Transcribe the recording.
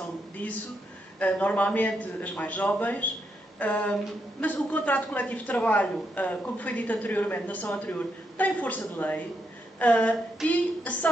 Disso, normalmente as mais jovens, mas o contrato coletivo de trabalho, como foi dito anteriormente, na sessão anterior, tem força de lei e são